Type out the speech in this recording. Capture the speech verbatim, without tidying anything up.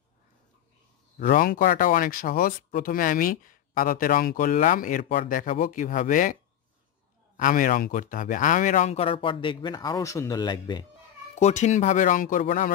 রং করাটাও অনেক সহজ। প্রথমে আমি পাতাতে রং করলাম, এরপর দেখাবো কিভাবে আমে রং করতে হবে। আমে রং করার পর দেখবেন আরও সুন্দর লাগবে। কঠিনভাবে রং করব না, আমরা।